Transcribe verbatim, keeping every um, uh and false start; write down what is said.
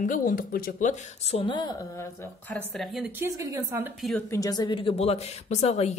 Ондық бөлшек болады. Соны қарастырайық. Енді кез келген санды периодпен жаза беруге болады. Мысалға.